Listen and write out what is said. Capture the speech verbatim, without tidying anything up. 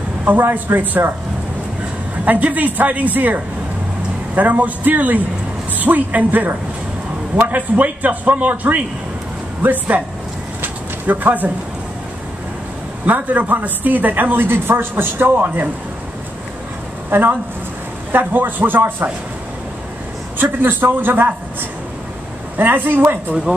Arise, great sir, and give these tidings ear, that are most dearly sweet and bitter. What hath waked us from our dream? List then, your cousin, mounted upon a steed that Emily did first bestow on him, and on that horse was Arcite, tripping the stones of Athens. And as he went,